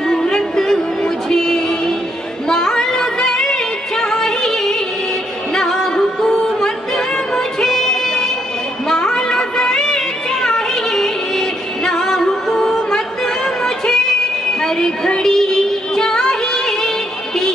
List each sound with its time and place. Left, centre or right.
0.1 s music: centre
8.8 s a sound: centre
14.6 s music: centre